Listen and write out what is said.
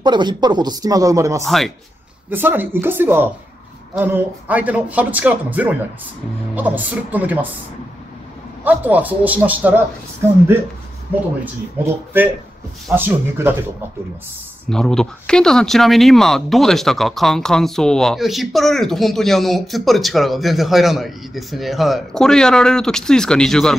張れば引っ張るほど隙間が生まれます。はい。で、さらに浮かせば、相手の張る力ってのはゼロになります。あとはもうスルッと抜けます。あとはそうしましたら、掴んで元の位置に戻って、足を抜くだけとなっております。なるほど。健太さん、ちなみに今どうでしたか、感想は。いや、引っ張られると本当に突っ張る力が全然入らないですね。はい。これやられるときついですか、二重絡。